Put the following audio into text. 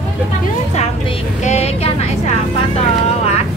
Ya cantik, iki anaknya siapa toh?